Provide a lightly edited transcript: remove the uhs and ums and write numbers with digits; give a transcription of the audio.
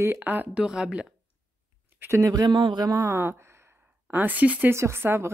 Est adorable. Je tenais vraiment, vraiment à insister sur ça.